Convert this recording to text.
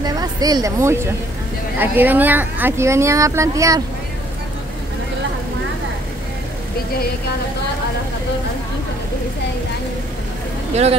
De Basilde, mucho. Aquí venían a plantear. Yo lo que